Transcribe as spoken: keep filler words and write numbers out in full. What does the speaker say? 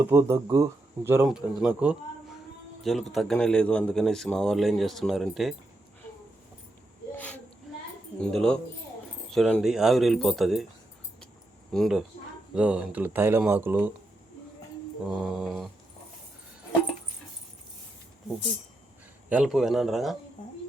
జలుబు, దగ్గు, జ్వరం ఫ్రెండ్స్. నాకు జలుబు తగ్గనే లేదు. అందుకనేసి మా వాళ్ళు ఏం చేస్తున్నారంటే ఇందులో చూడండి ఆవిరి వెళ్ళిపోతుంది. ఉండు, ఇదో ఇందులో తైలమాకులు, ఎల్పు ఏనరా.